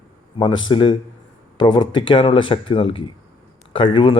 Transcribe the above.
മനസ്സിൽ പ്രവർത്തിക്കാനുള്ള ശക്തി നൽകി, കഴിവ്.